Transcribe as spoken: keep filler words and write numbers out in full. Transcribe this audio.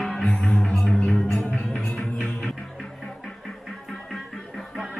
Nào.